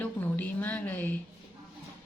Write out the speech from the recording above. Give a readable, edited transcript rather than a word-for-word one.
ลูกหนูดีมากเลย